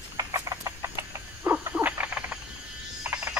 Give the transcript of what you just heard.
(no speech)